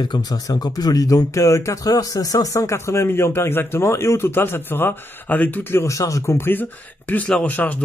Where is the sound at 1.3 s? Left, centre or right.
Left.